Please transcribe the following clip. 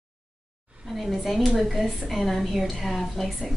My name is Amy Lucas, and I'm here to have LASIK.